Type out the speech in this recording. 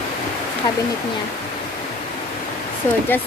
Sa cabinet niya. So, just